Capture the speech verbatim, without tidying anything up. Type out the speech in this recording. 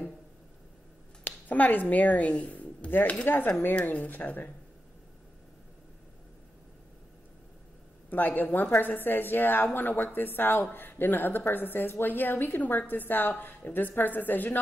Somebody's marrying. They're, you guys are marrying each other. Like if one person says, yeah, I want to work this out, then the other person says, well, yeah, we can work this out. If this person says, you know